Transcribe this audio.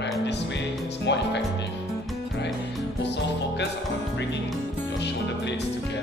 Right? This way it's more effective. Right? Also focus on bringing your shoulder blades together.